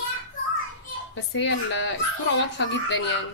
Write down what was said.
بس هي الصورة واضحة جدا يعني.